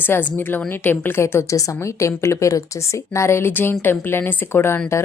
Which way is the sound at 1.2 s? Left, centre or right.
Left.